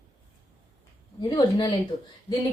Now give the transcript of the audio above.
ఇది original length. దీన్ని.